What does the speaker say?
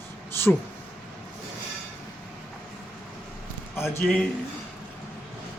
શું? આજે.